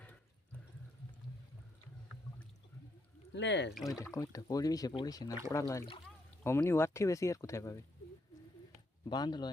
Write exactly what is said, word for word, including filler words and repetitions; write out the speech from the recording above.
লে। ওই দেখ, ওই তো পড়িছে, পড়িছে না পড়া লাগলে অমনি ওয়ার থেকে বেশি আর কোথায় পাবে? বাঁধ লয়।